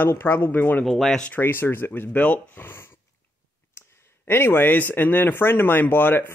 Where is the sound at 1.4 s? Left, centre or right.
Left.